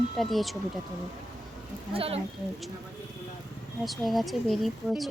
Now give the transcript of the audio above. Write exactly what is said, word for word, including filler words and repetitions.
দিয়ে ছবিটা তোলো, এখানে কেন তুলছো? ব্যাস হয়ে গেছে, বেরিয়ে পড়েছি।